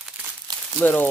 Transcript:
little